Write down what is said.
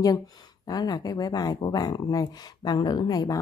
Nhân. Đó là cái quẻ bài của bạn này, bạn nữ này báo.